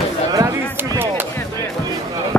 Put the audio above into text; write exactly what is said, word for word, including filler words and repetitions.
Bravissimo!